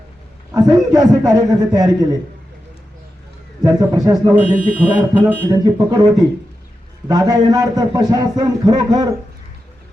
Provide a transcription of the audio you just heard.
असंख्य असे कार्यकर्ते तयार केले, ज्यांचं प्रशासनावर ज्यांची खऱ्या अर्थानं ज्यांची पकड होती. दादा येणार तर प्रशासन खरोखर.